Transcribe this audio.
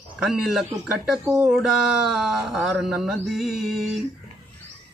కన్నీళ్లకు కట్ట కూడా ఆరనన్నది.